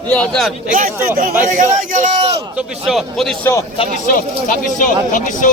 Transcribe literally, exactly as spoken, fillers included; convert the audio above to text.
দুই হাজার একুশশো বাইশশো চব্বিশশো পঁচিশশো ছাব্বিশশো ছাব্বিশশো ছাব্বিশশো।